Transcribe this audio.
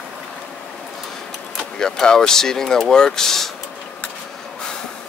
We got power seating that works.